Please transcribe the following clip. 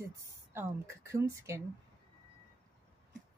It's cocoon skin.